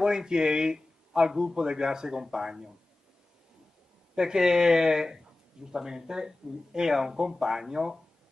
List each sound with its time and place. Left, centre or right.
0.0 s speech: centre
4.1 s speech: centre